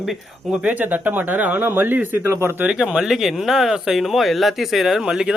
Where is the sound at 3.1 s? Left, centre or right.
Centre.